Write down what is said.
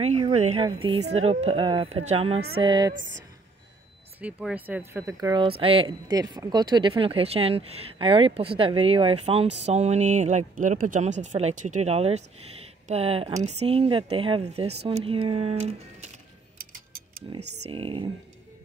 Right here where they have these little pajama sets, sleepwear sets for the girls. I did go to a different location. I already posted that video. I found so many like little pajama sets for like $2-3. But I'm seeing that they have this one here. Let me see.